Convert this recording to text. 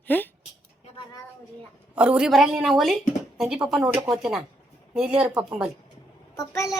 ಹ್ಞೂ, ಅವ್ರ ಊರಿಗೆ ಬರಲ್ಲ. ನೀ ಹೋಲಿ, ತಂಗಿ ಪಪ್ಪ ನೋಡ್ಲಿಕ್ಕೆ ಹೋಗ್ತೀನ. ನೀ ಇಲ್ಲೇ ಇರು ಪಪ್ಪನ ಬಲ್ಲಿ. ಪಪ್ಪ ಎಲ್ಲ.